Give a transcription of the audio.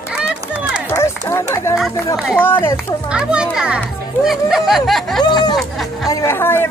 Excellent. First time I've ever been applauded for my I want that. Anyway, hi.